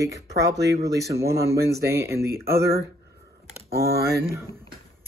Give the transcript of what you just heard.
Probably releasing one on Wednesday and the other on